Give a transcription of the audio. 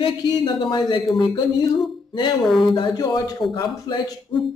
Aqui nada mais é que um mecanismo, né, uma unidade ótica, um cabo flat, um